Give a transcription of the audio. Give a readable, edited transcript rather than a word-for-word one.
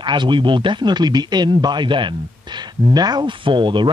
As we will definitely be in by then. Now for the